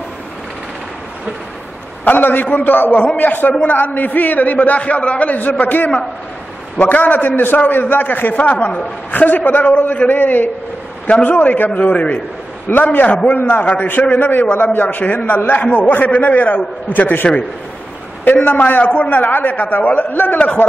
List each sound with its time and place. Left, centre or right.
2.0 s a man's voice: left